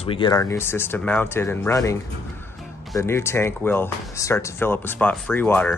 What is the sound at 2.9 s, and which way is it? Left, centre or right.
Speech, centre.